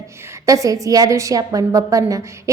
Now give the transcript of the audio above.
तसेच या दिवशी आपण बाप्पांना.